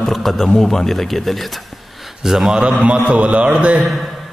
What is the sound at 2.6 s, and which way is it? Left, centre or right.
A man's voice, right.